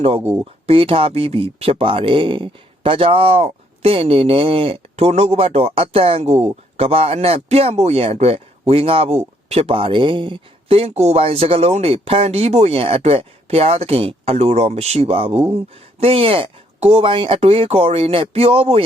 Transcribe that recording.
တော်ကိုပေးထားပြီးပြီဖြစ်ပါတယ်။ဒါကြောင့်သင့်အနေနဲ့ထိုနှုတ်ကပတ်တော်အသံကိုကမ္ဘာအနှံ့ပြန့်ဖို့ရန်အတွက်ဝေငှဖို့ဖြစ်ပါတယ်။သင်ကိုယ်ပိုင်စကားလုံးတွေဖန်တီးဖို့ရန်အတွက်ဘုရားသခင်အလိုတော်မရှိပါဘူး။သင်ရဲ့ကိုယ်ပိုင်အတွေးအခေါ်တွေနဲ့ပြောဖို့